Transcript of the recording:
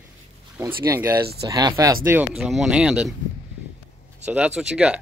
Once again, guys, it's a half-ass deal because I'm one-handed. So that's what you got.